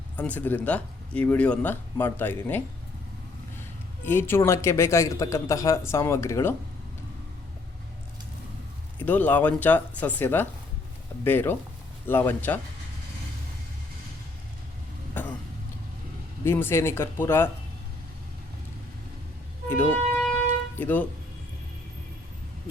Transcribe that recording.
ಅನಿಸಿದ್ರಿಂದ ಈ ವಿಡಿಯೋವನ್ನು ಮಾಡ್ತಾಯಿದ್ದೀನಿ. ಈ ಚೂರ್ಣಕ್ಕೆ ಬೇಕಾಗಿರ್ತಕ್ಕಂತಹ ಸಾಮಗ್ರಿಗಳು: ಇದು ಲಾವಂಚ ಸಸ್ಯದ ಬೇರು, ಲಾವಂಚ, ಭೀಮಸೇನಿ ಕರ್ಪೂರ, ಇದು.